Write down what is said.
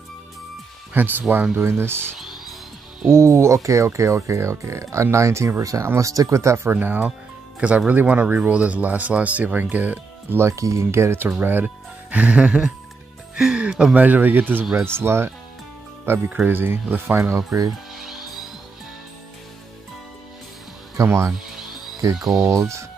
Hence why I'm doing this. Ooh, okay. A 19%. I'm gonna stick with that for now, because I really want to re-roll this last slot, see if I can get lucky and get it to red. Imagine if I get this red slot. That'd be crazy. The final upgrade. Come on. Get gold.